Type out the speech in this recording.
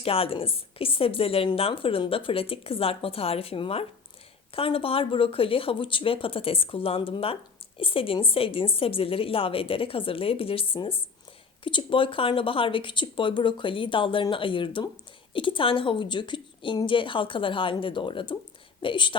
Geldiniz. Kış sebzelerinden fırında pratik kızartma tarifim var. Karnabahar, brokoli, havuç ve patates kullandım ben. İstediğiniz, sevdiğiniz sebzeleri ilave ederek hazırlayabilirsiniz. Küçük boy karnabahar ve küçük boy brokoliyi dallarına ayırdım. 2 tane havucu ince halkalar halinde doğradım ve 3